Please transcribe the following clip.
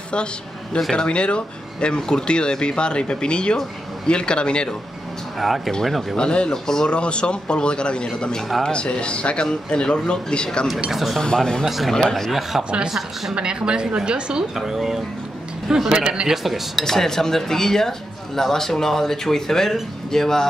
Del carabinero, encurtido de piparra y pepinillo y el carabinero. Ah, qué bueno, qué bueno. ¿Vale? Los polvos rojos son polvo de carabinero también, que se sacan en el horno disecando. Estos son, vale, unas empanadillas japonesas. Son las empanadillas japonesas, los yosu. Bueno, ¿y esto qué es? Ese es el sam de ortiguillas, la base es una hoja de lechuga iceberg, lleva